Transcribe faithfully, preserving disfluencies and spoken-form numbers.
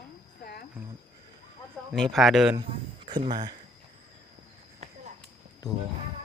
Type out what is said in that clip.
นี่พาเดินขึ้นมา ดู